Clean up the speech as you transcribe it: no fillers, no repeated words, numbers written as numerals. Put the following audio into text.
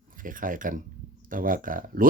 คล้ายๆกัน แต่ว่าก็หลุด